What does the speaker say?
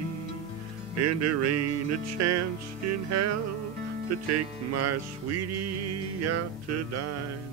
And there ain't a chance in hell to take my sweetie out to dine.